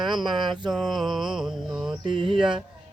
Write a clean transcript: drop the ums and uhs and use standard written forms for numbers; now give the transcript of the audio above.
Majon no diya.